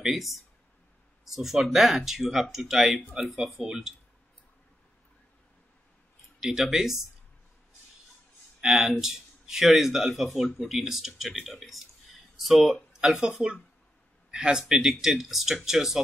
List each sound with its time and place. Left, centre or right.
0.0 s speech: centre
6.4 s speech: centre
8.5 s speech: centre
13.2 s speech: centre